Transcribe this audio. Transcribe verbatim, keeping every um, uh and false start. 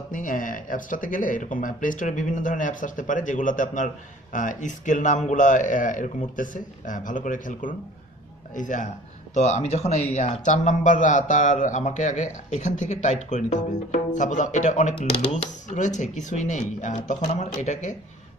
আপনি অ্যাপসটাতে গেলে এরকম প্লে স্টোরে বিভিন্ন ধরনের অ্যাপস আসতে পারে যেগুলোতে আপনার স্কেল নামগুলা এরকম উঠতেছে, ভালো করে খেয়াল করুন। এই যে, তো আমি যখন এই চার নাম্বার তার আমাকে আগে এখান থেকে টাইট করে নিতে হবে। সাপোজ এটা অনেক লুজ রয়েছে, কিছুই নেই, তখন আমার এটাকে